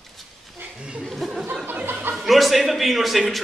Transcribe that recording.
Nor save a bee, nor save a tree.